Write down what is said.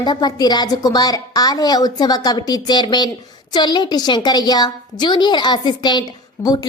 Kondaparthi Rajakumar, ఆలయ ఉత్సవ committee chairman Cholleti Shankaraiah, junior assistant Butla.